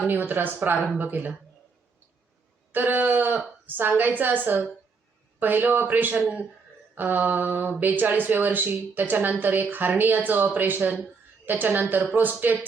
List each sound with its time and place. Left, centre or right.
0.1 s speech: right
2.7 s speech: right